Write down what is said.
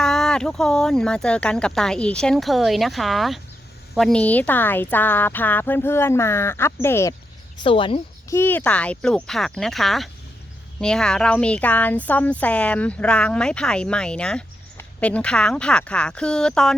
ทุกคนมาเจอกันกับต่ายอีกเช่นเคยนะคะ วันนี้ต่ายจะพาเพื่อนๆมาอัปเดตสวนที่ต่ายปลูกผักนะคะ นี่ค่ะเรามีการซ่อมแซมรางไม้ไผ่ใหม่นะ เป็นค้างผักค่ะ คือตอน